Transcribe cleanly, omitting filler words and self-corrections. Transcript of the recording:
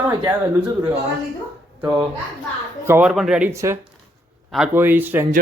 હોય ત્યાં વહેલું જતું રહેવાનું. તો કવર પણ રેડી જ છે. આ કોઈ સ્ટ્રેન્જર.